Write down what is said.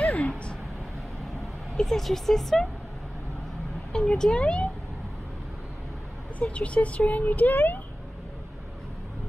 Is that your sister? And your daddy? Is that your sister and your daddy?